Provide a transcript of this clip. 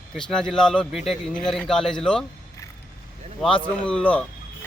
కృష్ణా జిల్లాలో BTech engineering కాలేజీలో వాష్రూముల్లో.